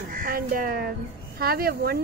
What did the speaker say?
And have a